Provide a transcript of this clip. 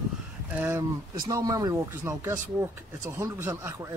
There's no memory work, there's no guesswork. It's 100% accurate.